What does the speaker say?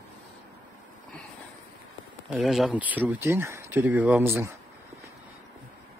Жан жағын түсіріп өтейін. Төле би бабамыздың.